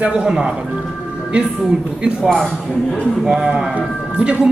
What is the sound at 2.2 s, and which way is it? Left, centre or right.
Speech, centre.